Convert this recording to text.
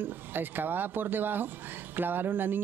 Excavada por debajo, clavaron la niña.